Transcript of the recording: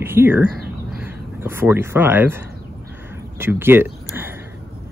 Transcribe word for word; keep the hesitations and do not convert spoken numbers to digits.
Here, like a forty-five, to get.